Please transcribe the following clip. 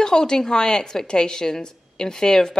Holding high expectations in fear of